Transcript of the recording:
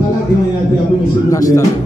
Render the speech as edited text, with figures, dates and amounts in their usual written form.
Pa lage anyen atè a pou nou silvouplè.